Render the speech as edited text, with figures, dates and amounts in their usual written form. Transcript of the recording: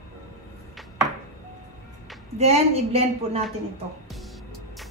Then, i-blend po natin ito.